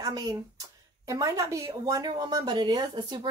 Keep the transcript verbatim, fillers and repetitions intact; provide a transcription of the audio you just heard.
I mean, it might not be Wonder Woman, but it is a super.